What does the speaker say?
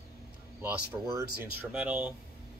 Lost for Words, the instrumental.